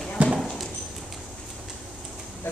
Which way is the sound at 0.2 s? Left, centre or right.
Right.